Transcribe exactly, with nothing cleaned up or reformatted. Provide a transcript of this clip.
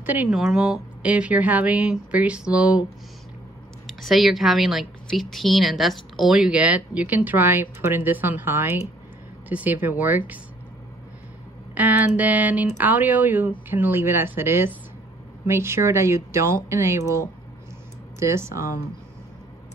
It in normal. If you're having very slow, say you're having like fifteen and that's all you get, you can try putting this on high to see if it works. And then in audio, you can leave it as it is. Make sure that you don't enable this um.